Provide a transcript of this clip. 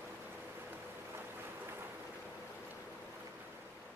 (no speech)